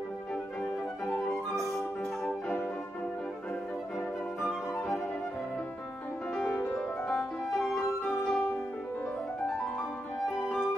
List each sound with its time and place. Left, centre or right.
1.0 s music: left
6.3 s music: centre
7.2 s music: centre